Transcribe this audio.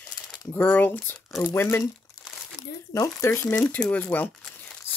Girls or women. Nope, there's men too as well.